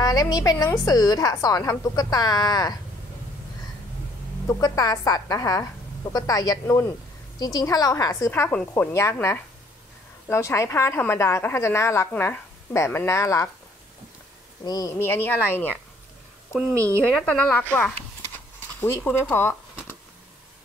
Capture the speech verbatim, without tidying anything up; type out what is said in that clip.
เล่มนี้เป็นหนังสือสอนทำตุ๊กตา ตุ๊กตาสัตว์นะคะ ตุ๊กตายัดนุ่น จริงๆ ถ้าเราหาซื้อผ้าขนขนยากนะ เราใช้ผ้าธรรมดาก็ถ้าจะน่ารักนะ แบบมันน่ารัก นี่มีอันนี้อะไรเนี่ย คุณหมีเฮ้ยหน้าตาน่ารักว่ะ อุ๊ยพูดไม่เพราะ